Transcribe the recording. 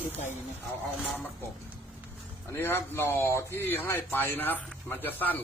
เอามากบ อันนี้ครับหน่อที่ให้ไปนะครับ มันจะสั้น